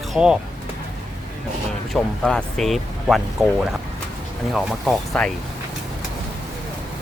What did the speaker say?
ครอบ นี่ผู้ชมตลาดเซฟวันโกนะครับ อันนี้เขาเอามากรอกใส่